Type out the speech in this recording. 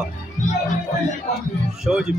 Show de